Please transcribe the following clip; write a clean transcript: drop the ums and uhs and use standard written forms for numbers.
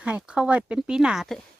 ให้เขาไว้เป็นปีหน้าเถอะ